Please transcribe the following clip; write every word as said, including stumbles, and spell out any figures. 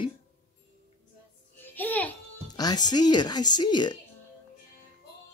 I see it. I see it.